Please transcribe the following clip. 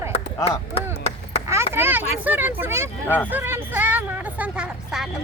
ಆದ್ರೆ ಇನ್ಸೂರೆನ್ಸ್ ರೀ, ಇನ್ಸೂರೆನ್ಸ್ ಮಾಡಿಸಂತ ಸಾಲ.